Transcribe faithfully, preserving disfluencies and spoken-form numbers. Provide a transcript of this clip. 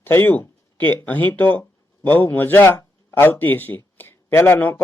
થયું કે અહીં તો બહુ મજા આવતી હશે. પેલા નોકર.